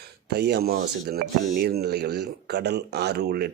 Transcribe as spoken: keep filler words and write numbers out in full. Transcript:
தை அமாவாசை தினத்தில் நீர்நிலைகளில் கடல், ஆறு உள்ளிட்ட.